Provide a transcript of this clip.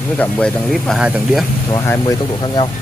Với cả 10 tầng líp và 2 tầng đĩa, có 20 tốc độ khác nhau.